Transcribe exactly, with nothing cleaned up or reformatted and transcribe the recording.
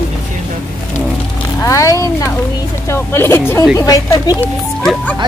Oh. Ay, nauwi sa chocolate yung vitamins.